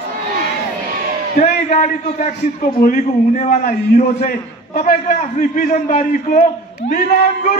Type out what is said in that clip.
त्यही गाडीको ब्याकसिटको भोलिको हुनेवाला हिरो चाहिँ तपाईँको आफ्नो बिजनबारीको मिलन गुरुङ।